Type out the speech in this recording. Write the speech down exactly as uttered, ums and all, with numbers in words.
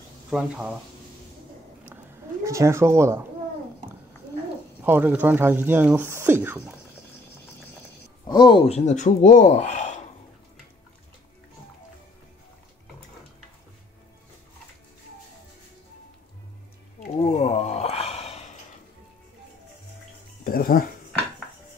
砖茶了。之前说过的，泡这个砖茶一定要用沸水。哦，现在出锅。哇，白得很。